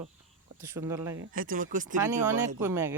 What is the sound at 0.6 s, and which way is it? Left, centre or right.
Speech, centre.